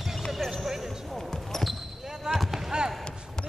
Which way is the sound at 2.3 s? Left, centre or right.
Centre.